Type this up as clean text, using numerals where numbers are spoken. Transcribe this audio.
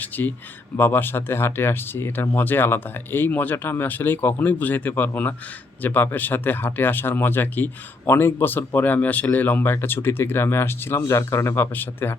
আসছি, বাবার সাথে হাটে আসছি, এটার মজাই আলাদা। এই মজাটা আমি আসলেই কখনোই বুঝাইতে পারবো না যে বাপের সাথে হাটে আসার মজা কি। অনেক বছর পরে আমি আসলে লম্বা একটা ছুটিতে গ্রামে আসছিলাম, যার কারণে বাপের সাথে।